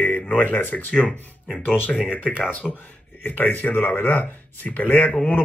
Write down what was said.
No es la excepción. Entonces, en este caso, está diciendo la verdad. Si pelea con uno